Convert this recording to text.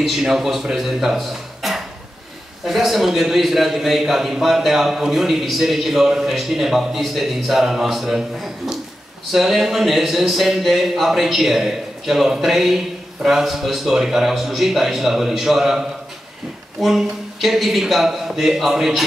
Și ne-au fost prezentați. Aș vrea să mă îngăduiți, dragii mei, ca din partea Uniunii Bisericilor Creștine Baptiste din țara noastră să le înmânez în semn de apreciere celor trei frați păstori care au slujit aici la Vălișoara un certificat de apreciere.